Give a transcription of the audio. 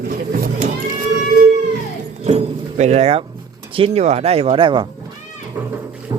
เป็นไรครับ ชินอยู่บ่ ได้บ่ ได้บ่?